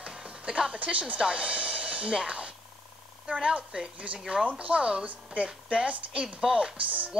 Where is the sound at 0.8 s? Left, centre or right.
Right.